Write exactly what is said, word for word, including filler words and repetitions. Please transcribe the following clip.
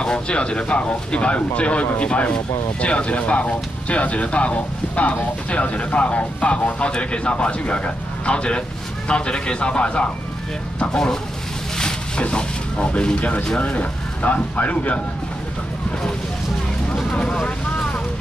五，最后一个百五，一百五，最后一个一百五，最后一个百五，最后一个百五，百五，最后一个百五，百五，头一个加三百，手举起来，头一个，头一个加三百啥？十块咯，结束。哦，卖物件就是按呢尔，来排路起来。